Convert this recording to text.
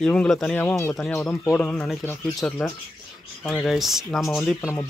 இவங்கள தனியாகவும் அவங்கள தனியாகவும் தான் போடணும்னு நினைக்கிறோம் ஃப்யூச்சரில். வாங்க கைஸ், நாம் வந்து இப்போ நம்ம.